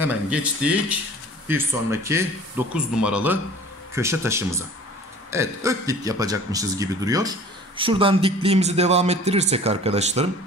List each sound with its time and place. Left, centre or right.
0.3 s speech: centre